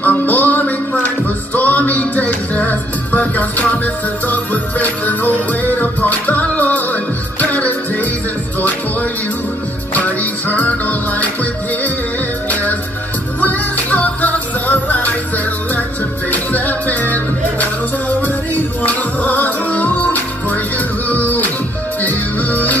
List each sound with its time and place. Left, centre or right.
0.0 s music: left
9.9 s music: left
13.4 s music: left
18.9 s music: left